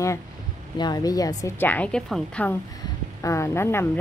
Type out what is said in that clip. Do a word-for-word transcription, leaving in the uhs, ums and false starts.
Nha. Rồi bây giờ sẽ trải cái phần thân à, nó nằm.